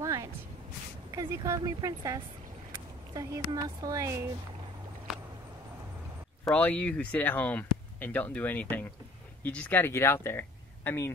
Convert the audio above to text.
Want, because he calls me princess, so he's my slave. For all you who sit at home and don't do anything, you just got to get out there.